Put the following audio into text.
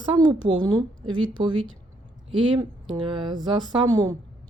Саму повну відповідь і за саму.